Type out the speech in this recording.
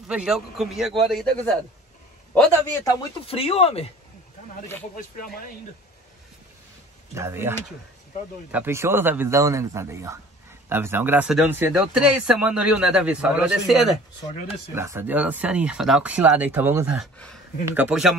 Feijão que eu comi agora aí, né, gurizada? Ô, Davi, tá muito frio, homem. Não tá nada, daqui a pouco vai esfriar mais ainda. Davi, ó. Você tá doido. Caprichoso a visão, né, gurizada aí, ó. Davizão, graças a Deus, não se deu 3 semanas no Rio, né, Davi? Só agradecer, né? Só agradecer. Graças a Deus, a senhorinha. Vai dar uma cochilada aí, tá bom, gurizada? Daqui a pouco já.